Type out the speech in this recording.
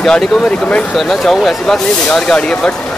गाड़ी को मैं रिकमेंड करना चाहूँगा, ऐसी बात नहीं बेकार गाड़ी है, बट।